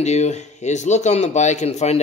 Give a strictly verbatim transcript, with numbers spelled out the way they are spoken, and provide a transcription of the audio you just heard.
Do is look on the bike and find